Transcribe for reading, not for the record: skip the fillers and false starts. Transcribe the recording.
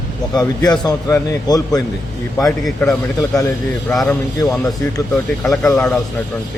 ఒక విద్యా సంవత్సరాన్ని కోల్పోయింది. ఈ పాటికి ఇక్కడ మెడికల్ కాలేజీ ప్రారంభించి 100 సీట్లతోటి కళకళలాడాల్సినటువంటి.